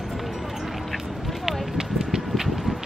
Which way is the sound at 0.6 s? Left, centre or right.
Centre.